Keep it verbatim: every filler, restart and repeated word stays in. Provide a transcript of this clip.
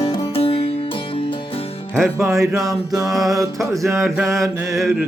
Her bayramda tazelenir.